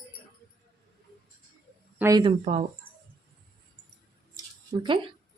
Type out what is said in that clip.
5.25. Okay.